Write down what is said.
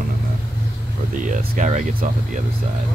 Or the Skyride gets off at the other side.